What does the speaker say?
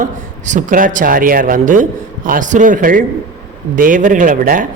சுக்ராச்சாரியார் வந்து அசுரர்கள் தேவர்களை விட